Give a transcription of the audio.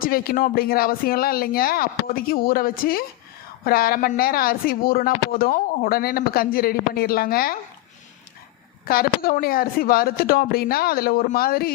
வைக்கணும் அப்படிங்கிற அவசியம்லாம் இல்லைங்க. அப்போதைக்கு ஊற வச்சு ஒரு அரை மணி நேரம் அரிசி ஊறுனா போதும், உடனே நம்ம கஞ்சி ரெடி பண்ணிடலாங்க. கருப்பு கவுனி அரிசி வறுத்துட்டோம் அப்படின்னா அதில் ஒரு மாதிரி